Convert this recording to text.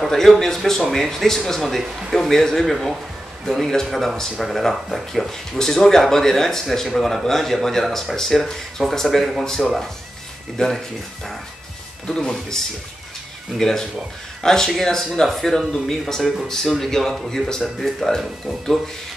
Eu mesmo, pessoalmente, nem segurança mandei. Eu mesmo, eu e meu irmão, dando ingresso pra cada um assim, pra galera, ó, tá aqui, ó. E vocês vão ver a Bandeirantes, que nós tínhamos programa na Band, a Band era nossa parceira, vocês vão ficar sabendo o que aconteceu lá. E dando aqui, tá, pra todo mundo que descia, ingresso de volta. Aí cheguei na segunda-feira, no domingo, pra saber o que aconteceu, liguei lá pro Rio pra saber, tá, ele não contou.